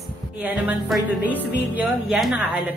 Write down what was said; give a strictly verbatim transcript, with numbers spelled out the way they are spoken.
Kaya naman for today's video, yan ang aalamin.